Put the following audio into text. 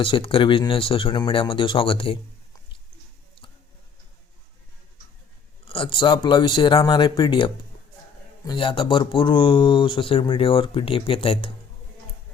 शेतकरी business social मीडियामध्ये स्वागत आहे. आजचा आपला विषय राहणार आहे PDF. म्हणजे आता भरपूर सोशल मीडियावर PDF येत आहेत.